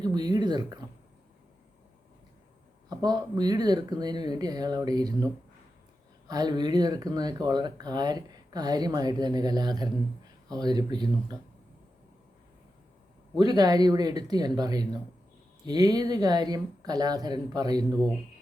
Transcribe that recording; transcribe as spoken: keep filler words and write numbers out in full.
വീട് തീർക്കണം. അപ്പോൾ വീട് തീർക്കുന്നതിന് വേണ്ടി അയാൾ അവിടെ ഇരുന്നു. അയാൾ വീട് തീർക്കുന്നതൊക്കെ വളരെ കാര്യ കാര്യമായിട്ട് തന്നെ കലാധരൻ അവതരിപ്പിക്കുന്നുണ്ട്. ഒരു കാര്യം ഇവിടെ എടുത്ത് ഞാൻ പറയുന്നു, ഏത് കാര്യം കലാധരൻ പറയുന്നുവോ.